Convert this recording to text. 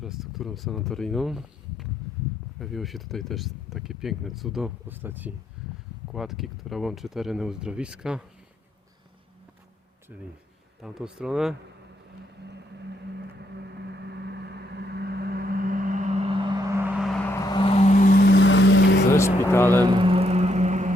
Infrastrukturą sanatoryjną. Pojawiło się tutaj też takie piękne cudo w postaci kładki, która łączy tereny uzdrowiska, czyli tamtą stronę. Ze szpitalem.